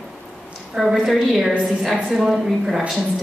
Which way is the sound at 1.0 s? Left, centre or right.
Centre.